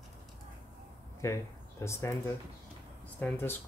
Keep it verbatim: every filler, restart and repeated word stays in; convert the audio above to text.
Okay, the standard standard.